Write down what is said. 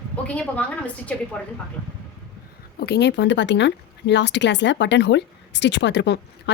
ஓகேங்க, இப்போ வாங்க நம்ம ஸ்டிச் எப்படி போடுறதுன்னு பார்க்கலாம். ஓகேங்க, இப்போ வந்து பார்த்தீங்கன்னா லாஸ்ட் கிளாஸில் button whole stitch பார்த்துருப்போம்.